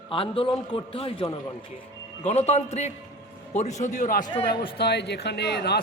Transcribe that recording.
আন্দোলন করতে হয় জনগণকে। গণতান্ত্রিক পরিষদীয় রাষ্ট্র ব্যবস্থায় যেখানে।